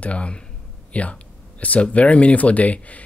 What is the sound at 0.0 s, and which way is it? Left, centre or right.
Speech, left.